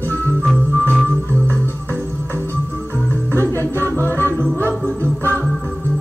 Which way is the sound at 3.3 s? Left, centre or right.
Left.